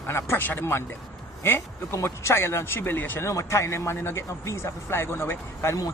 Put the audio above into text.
And a pressure the man dem. Eh? Look how much trial and tribulation. You know how much time dem man dem nuh get no visa fi fly go nowhere. 'Cause the amount